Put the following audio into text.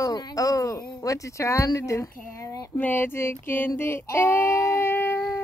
Oh, what you trying to do? Magic in the air.